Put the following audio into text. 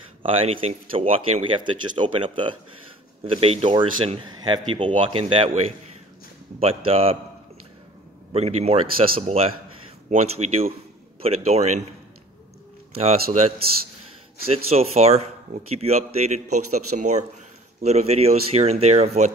Anything to walk in, we have to just open up the bay doors and have people walk in that way. But we're going to be more accessible once we do put a door in. So that's it so far. We'll keep you updated, post up some more little videos here and there of what